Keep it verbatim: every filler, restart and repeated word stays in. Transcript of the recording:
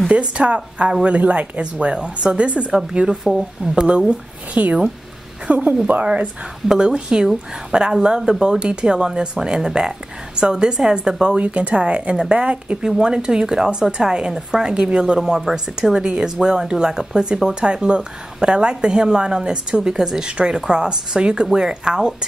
This top I really like as well. So this is a beautiful blue hue. Bars, blue hue, but I love the bow detail on this one in the back. So this has the bow, you can tie it in the back. If you wanted to, you could also tie it in the front, give you a little more versatility as well, and do like a pussy bow type look. But I like the hemline on this too because it's straight across, so you could wear it out.